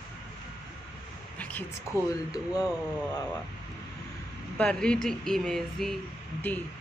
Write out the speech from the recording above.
Like, it's cold. Wow. Baridi imezidi.